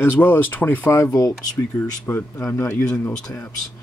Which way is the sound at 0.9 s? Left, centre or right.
Left.